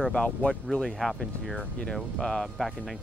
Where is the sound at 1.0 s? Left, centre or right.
Centre.